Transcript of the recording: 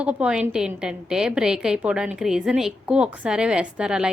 ఒక పాయింట్ ఏంటంటే బ్రేక్ అయిపోవడానికి రీజన్ ఎక్కువ ఒకసారే వేస్తారు. అలా.